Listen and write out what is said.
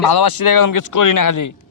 ভালোবাসি দেখলাম কিছু করি না খালি।